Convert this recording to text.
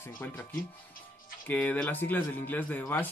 Se encuentra aquí, que de las siglas del inglés de.